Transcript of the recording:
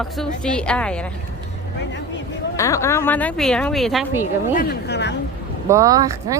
ซูชิอ้ายนะ เอามาทั้งผีทั้งผีทั้งผีก็มี ข้างหลัง บ่ทั้ง